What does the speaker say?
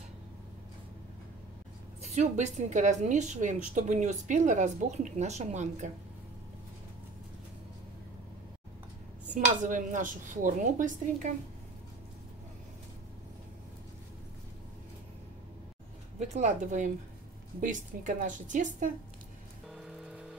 Все быстренько размешиваем, чтобы не успела разбухнуть наша манка. Смазываем нашу форму быстренько. Выкладываем быстренько наше тесто.